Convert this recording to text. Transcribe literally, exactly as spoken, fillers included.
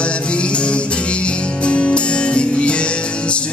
I believe in yesterday.